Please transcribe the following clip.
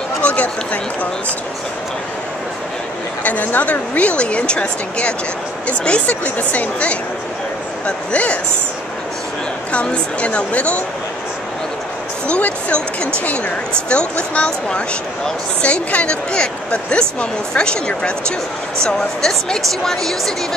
We'll get the thing closed. And another really interesting gadget is basically the same thing, but this comes in a little fluid-filled container. It's filled with mouthwash, same kind of pick, but this one will freshen your breath too. So if this makes you want to use it even